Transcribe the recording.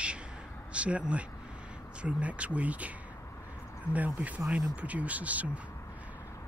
Certainly through next week, and they'll be fine and produce us some.